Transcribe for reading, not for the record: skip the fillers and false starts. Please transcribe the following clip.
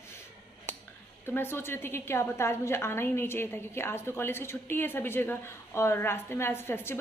तो मैं सोच रही थी कि क्या पता आज मुझे आना ही नहीं चाहिए था, क्योंकि आज तो कॉलेज की छुट्टी है सभी जगह और रास्ते में आज फेस्टिवल।